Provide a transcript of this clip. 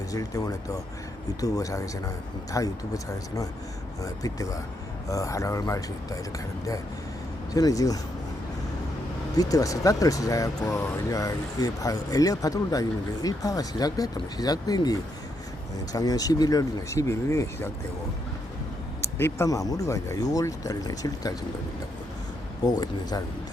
현실 때문에 또 유튜브 상에서는, 타 유튜브 상에서는 비트가 하락을 말 수 있다 이렇게 하는데, 저는 지금 비트가 스타트를 시작했고 이제 이 엘리엇 파동을 따지면 이제 1파가 시작됐다면 시작된 게 작년 11월이나 11월에 시작되고 1파 마무리가 이제 6월달이나 7월달 정도 된다고 보고 있는 사람입니다.